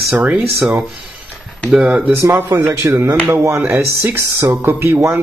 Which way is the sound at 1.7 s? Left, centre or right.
Centre.